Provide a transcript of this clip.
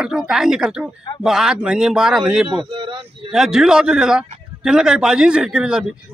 करतो, काय नाही करतो. 8 महिने 12 महिने या जीव लावतो त्याला, त्यांना काही पाहिजे नाही शेतकरीला बी.